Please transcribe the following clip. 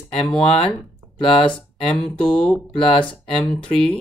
M1 plus M2 plus M3.